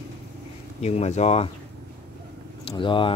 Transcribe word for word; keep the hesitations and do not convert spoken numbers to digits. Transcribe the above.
Nhưng mà do do.